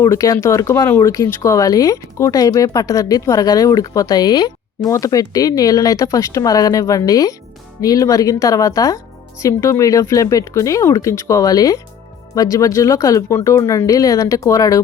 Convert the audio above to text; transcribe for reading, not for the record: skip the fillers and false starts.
ఉడికేంత వరకు మనం ఉడికించుకోవాలి. ఎక్కువ టైం ఏం పట్టదండి, త్వరగానే ఉడికిపోతాయి. మూత పెట్టి నీళ్ళనైతే ఫస్ట్ మరగనివ్వండి. నీళ్లు మరిగిన తర్వాత SIM to medium flame పెట్టుకుని ఉడికించుకోవాలి. మధ్య మధ్యలో కలుపుకుంటూ ఉండండి, లేదంటే కూర అడుగు.